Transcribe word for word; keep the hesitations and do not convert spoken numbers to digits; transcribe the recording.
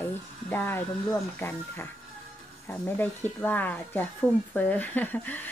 ได้ร่วมๆกันค่ะ ค่ะไม่ได้คิดว่าจะฟุ่มเฟือย